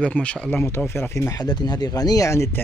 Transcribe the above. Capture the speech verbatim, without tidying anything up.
ما شاء الله متوفرة في محلاتنا، هذه غنية عن التعريف.